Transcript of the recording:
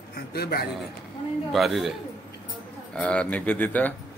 ବାରିରେ। ନିବେଦିତା।